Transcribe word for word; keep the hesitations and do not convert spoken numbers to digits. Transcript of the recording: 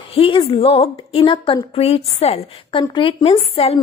He is locked in a concrete cell. Concrete means cell.